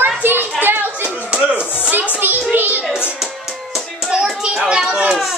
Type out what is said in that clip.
14,068. 14,000.